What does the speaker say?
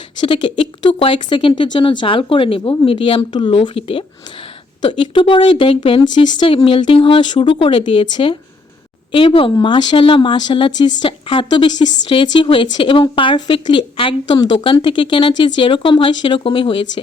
সেটাকে একটু কয়েক সেকেন্ডের জন্য জাল করে নেব medium to low হিটে। তো একটু পরেই দেখবেন চিজটা মেল্টিং হওয়া শুরু করে দিয়েছে এবং মাশাআল্লাহ মাশাআল্লাহ চিজটা এত বেশি স্ট্রেচি হয়েছে এবং পারফেক্টলি একদম দোকান থেকে কেনা চিজ যেরকম হয় সেরকমই হয়েছে।